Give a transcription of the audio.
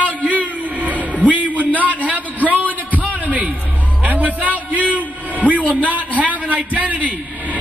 You, we would not have a growing economy. And without you, we will not have an identity.